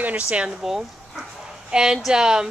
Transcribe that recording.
Understandable. And